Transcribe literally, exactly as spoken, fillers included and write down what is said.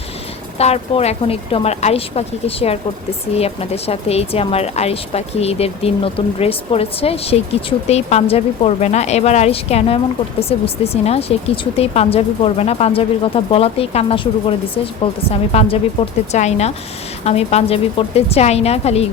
তারপর এখন একটু আমার আরিশ পাখিকে শেয়ার করতেছি আপনাদের সাথে। এই যে আমার আরিশ পাখি ঈদের দিন নতুন ড্রেস পরেছে, সে কিছুতেই পাঞ্জাবি পরবে না। এবার আরিশ কেন এমন করতেছে বুঝতেছি না, সে কিছুতেই পাঞ্জাবি পরবে না। পাঞ্জাবির কথা বলাতেই কান্না শুরু করে দিছে, বলতেছে আমি পাঞ্জাবি পরতে চাই না, আমি পাঞ্জাবি পরতে চাই না, খালি।